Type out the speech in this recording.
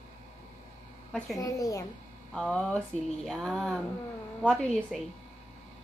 What's your name? Liam. Oh, si Liam. What will you say?